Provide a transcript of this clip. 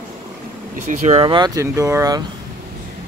This is where I'm at in Doral.